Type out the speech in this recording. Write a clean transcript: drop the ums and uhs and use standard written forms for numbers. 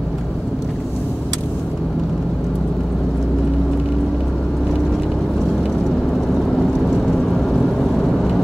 (no speech)